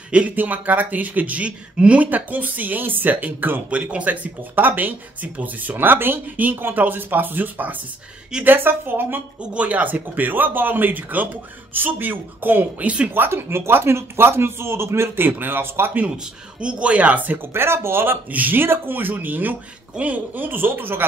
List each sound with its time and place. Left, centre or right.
0.4 s speech: right
3.7 s a woman's voice: right
9.4 s speech: right
12.8 s speech: right
13.1 s a man's voice: right
15.1 s a woman's voice: right
16.6 s speech: right
17.6 s a man's voice: right
18.3 s speech: right